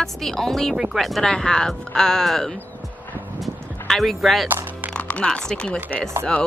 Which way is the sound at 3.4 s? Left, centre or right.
Centre.